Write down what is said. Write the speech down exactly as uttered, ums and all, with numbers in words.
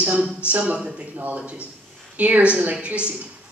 Some, some of the technologies. Here's electricity.